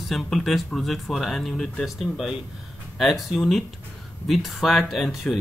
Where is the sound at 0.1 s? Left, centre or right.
Centre.